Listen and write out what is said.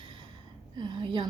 Я